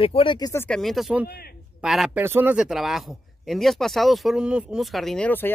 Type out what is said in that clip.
Recuerde que estas camionetas son para personas de trabajo. En días pasados fueron unos jardineros allá.